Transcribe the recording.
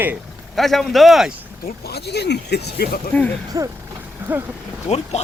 다시 한 번 더. 돌 빠지겠네 지금. 돌이 빠.